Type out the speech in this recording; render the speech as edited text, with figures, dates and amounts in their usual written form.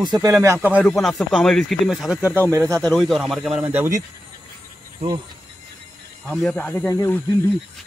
उससे पहले मैं आपका भाई रूपन आप सबका हमारी रिस्की टीम में स्वागत करता हूँ। मेरे साथ है रोहित और हमारे कैमरामैन देवजीत। तो हम यहाँ पे आगे जाएंगे। उस दिन भी